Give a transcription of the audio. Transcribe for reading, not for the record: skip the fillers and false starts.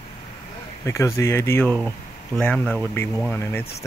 Because the ideal lambda would be 1, and it's